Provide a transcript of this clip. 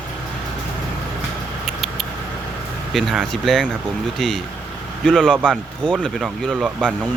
เป็น50แรงนะครับผมอยู่เลาะๆบ้านโพนเลยพี่น้องอยู่เลาะๆบ้านหนอง